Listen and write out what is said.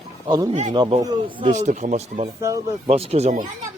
Alır mıydın abla? Beş Yok, sağ ol. dakika amaçlı bana. Sağ olasın. Başka zaman.